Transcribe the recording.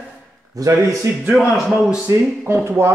Vous avez ici deux rangements aussi, comptoir.